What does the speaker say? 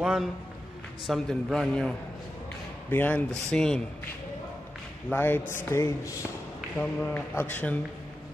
One, something brand new behind the scene, light, stage, camera, action.